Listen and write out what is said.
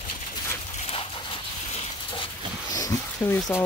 So he's all